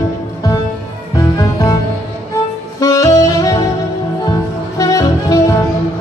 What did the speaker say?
(no speech)